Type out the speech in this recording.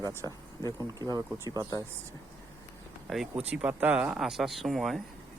গাছা দেখুন কিভাবে কচি পাতা এসছে। আর এই কচি পাতা আসার সময়